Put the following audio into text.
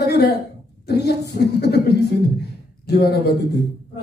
Tadi udah teriak di sini. Gimana Mbak Titi?